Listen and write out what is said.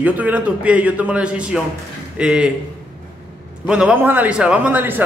Yo estuviera en tus pies y yo tomo la decisión. Bueno, vamos a analizar.